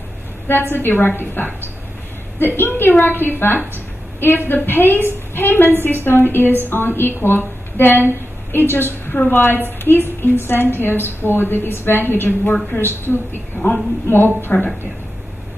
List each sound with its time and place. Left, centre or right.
0.5 s a woman's voice: left